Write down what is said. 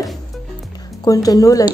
கொஞ்சம் நூலை.